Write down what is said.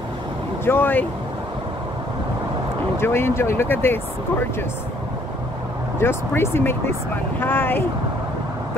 Enjoy. Enjoy, enjoy. Look at this. Gorgeous. Just Prissy made this one. Hi.